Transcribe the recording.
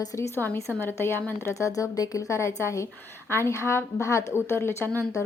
श्री स्वामी समर्थ या मंत्राचा जप देखील करायचा आहे. आणि हा भात उतरल्याच्या नंतर.